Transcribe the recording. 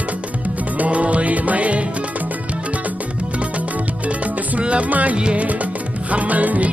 Mooy maye te su la mayee xamal ni.